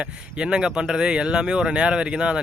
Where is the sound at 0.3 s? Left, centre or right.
Right.